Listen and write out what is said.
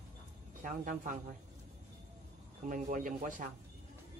6 đến 8 phân thôi, không nên qua dâm quá sâu.